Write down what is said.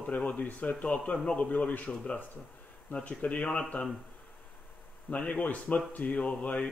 Prevodi i sve to, ali to je mnogo bilo više od bratstva. Znači, kad je Jonatan na njegovoj smrti,